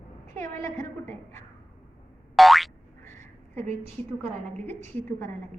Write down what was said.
ठेवायला घर कुठे आहे? सगळी छीतू करायला लागली ग, छीतू करायला लागली.